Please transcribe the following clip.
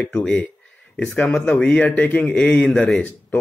To A. इसका मतलब we are taking A in the rest. तो।